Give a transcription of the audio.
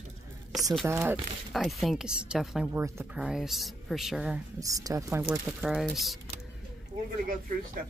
So that, I think, is definitely worth the price, for sure. It's definitely worth the price. We're going to go through stuff.